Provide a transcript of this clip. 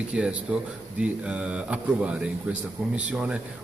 Chiesto di approvare in questa commissione.